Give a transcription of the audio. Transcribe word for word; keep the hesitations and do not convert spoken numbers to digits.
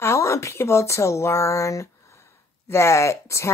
I want people to learn that